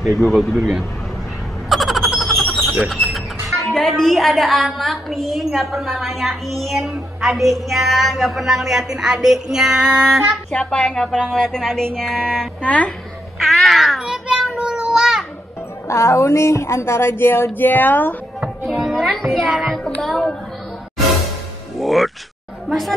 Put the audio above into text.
Kayak gue kalau tidur gimana? Deh. Jadi ada anak nih nggak pernah nanyain adeknya, nggak pernah ngeliatin adeknya. Siapa yang nggak pernah ngeliatin adeknya? Hah? Sakit yang duluan. Tahu nih antara gel-gel. Jalan jalan ke bawah. What? Masa